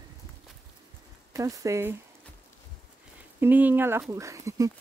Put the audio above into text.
Kasi hinihingal ako.